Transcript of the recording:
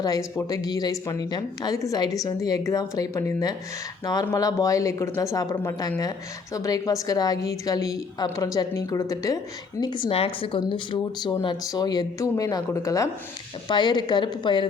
Rice போட்டு key rice பண்ணிட்டேன். அதுக்கு சைடிஷ் வந்து எக் தான் ஃப்ரை பண்ணியிருந்தேன். நார்மலாக பாயில் எக் கொடுத்தா சாப்பிட மாட்டாங்க. ஸோ பிரேக்ஃபாஸ்ட்க்கு ராகி களி அப்புறம் சட்னி கொடுத்துட்டு இன்றைக்கி ஸ்நாக்ஸுக்கு வந்து ஃப்ரூட்ஸோ நட்ஸோ எதுவுமே நான் கொடுக்கல. பயறு, கருப்பு பயறு.